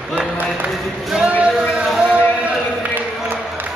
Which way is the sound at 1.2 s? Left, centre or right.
Right.